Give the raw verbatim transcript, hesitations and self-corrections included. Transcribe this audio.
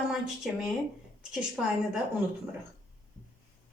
Zamanki kimi tikiş payını da unutmuruq.